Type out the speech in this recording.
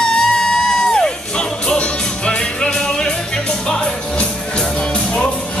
Here come the plane, run out licking my body. Oh.